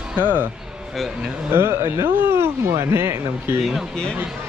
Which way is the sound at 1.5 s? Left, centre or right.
Right.